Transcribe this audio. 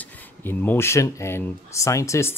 in motion, and scientists